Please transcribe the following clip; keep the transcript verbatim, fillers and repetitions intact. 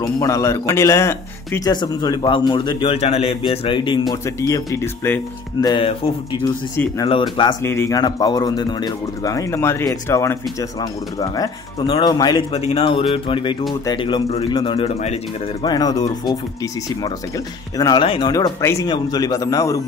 ரொம்ப நல்லா இருக்கும். வண்டியில் ஃபீச்சர்ஸ் அப்படின்னு சொல்லி பார்க்கும்பொழுது dual channel A B S, riding modes, T F T display, இந்த four fifty two CC நல்ல ஒரு கிளாஸ் லீடிங்கான பவர் வந்து இந்த வண்டியில் கொடுத்துருக்காங்க. இந்த மாதிரி எக்ஸ்ட்ராவான ஃபீச்சர்ஸ்லாம் கொடுத்துருக்காங்க. ஸோ இந்த வண்டியோட மைலேஜ் பார்த்தீங்கன்னா ஒரு twenty five to thirty kilometre வரைக்கும் இந்த வண்டியோட மைலேஜுங்கிறது இருக்கும். ஏன்னா அது ஒரு four fifty C C motor cycle. இதனால் இந்த வண்டியோட ப்ரைசிங் அப்படின்னு சொல்லி பார்த்தோம்னா ஒரு.